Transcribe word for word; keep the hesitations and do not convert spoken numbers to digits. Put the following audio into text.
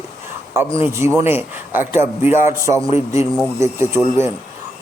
আপনি জীবনে একটা বিরাট সমৃদ্ধির মুখ দেখতে চলবেন।